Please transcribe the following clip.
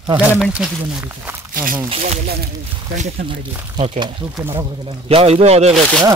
ಎಲ್ಲ ಮೆಣಸು ನೆಟ್ಟಿದ್ದೀವಿ ನೋಡಿ ಸರ್. ಇವಾಗೆಲ್ಲ ಪ್ಲಾಂಟೇಶನ್ ಮಾಡಿದ್ದೀವಿ. ಓಕೆ. ಮರಗಳೆಲ್ಲ. ಯಾವ ಇದು ಅದೇ ವೆರೈಟಿನಾ?